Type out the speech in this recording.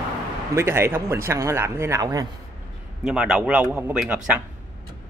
Không biết cái hệ thống bình xăng nó làm như thế nào ha, nhưng mà đậu lâu không có bị ngập xăng.